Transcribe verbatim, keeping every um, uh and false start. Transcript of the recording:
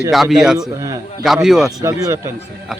গাভী আছে। হ্যাঁ। গাভীও আছে। গাভীও একটা নিছে।